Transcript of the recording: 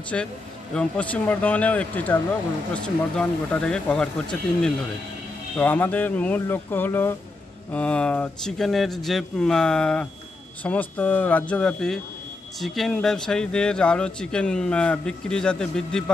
এবং পশ্চিম বর্ধমানেও একটি ট্যাবলো পশ্চিম বর্ধমান গোটাটাকে কভার করছে 3 দিন ধরে। তো আমাদের মূল লক্ষ্য হলো চিকেনের যে সমস্ত রাজ্যব্যাপী চিকেন ব্যবসায়ীদের আরও চিকেন বিক্রি যাতে বৃদ্ধি পায়।